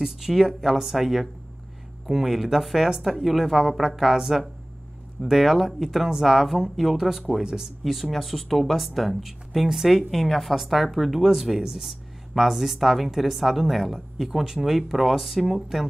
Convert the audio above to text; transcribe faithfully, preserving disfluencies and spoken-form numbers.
Insistia, ela saía com ele da festa e o levava para casa dela e transavam e outras coisas. Isso me assustou bastante. Pensei em me afastar por duas vezes, mas estava interessado nela e continuei próximo, tentando.